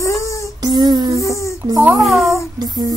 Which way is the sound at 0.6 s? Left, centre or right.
Right.